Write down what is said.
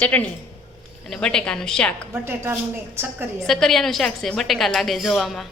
ચટણી અને બટેકાનું શાક. બટેટાનું નહીં, સક્કરિયા. સકરિયાનું શાક છે, બટેકા લાગે જોવામાં.